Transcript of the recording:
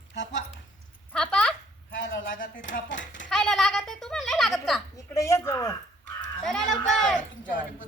थापा. थापा. खायला लागत आहे थापा. खायला लागत आहे, तुम्हाला नाही लागत का? इकडे ये जवळ. चला लवकर. तुमच्या.